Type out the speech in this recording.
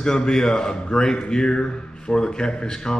It's going to be a great year for the Catfish.